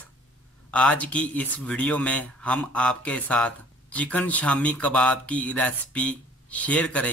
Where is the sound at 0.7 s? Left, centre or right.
Centre.